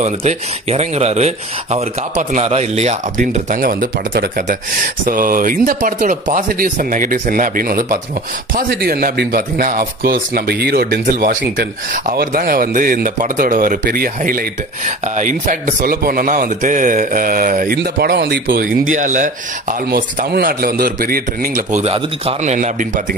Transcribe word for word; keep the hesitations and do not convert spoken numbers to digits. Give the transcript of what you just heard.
வந்துட்டு இறங்குறாரு. அவர் காப்பாத்தினாரா இல்லையா அப்படின்றதாங்க வந்து படத்தோட கதை. ஸோ இந்த படத்தோட positives and negatives என்ன அப்படின்னு வந்து பார்த்துருவோம். பாசிட்டிவ் என்ன அப்படின்னு பார்த்தீங்கன்னா, அஃப்கோர்ஸ் நம்ம ஹீரோ டென்சல் வாஷிங்டன் அவர் தாங்க வந்து இந்த படத்தோட ஒரு பெரிய highlight. In fact சொல்ல போனோம்னா வந்துட்டு இந்த படம் வந்து இப்போ இந்தியாவில் ஆல்மோஸ்ட் தமிழ்நாட்டில் வந்து ஒரு பெரிய ட்ரெண்டிங்ல போகுது. அதுக்கு காரணம் என்ன அப்படின்னு பார்த்தீங்கன்னா,